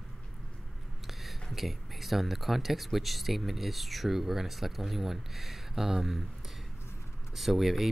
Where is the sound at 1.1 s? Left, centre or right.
Centre.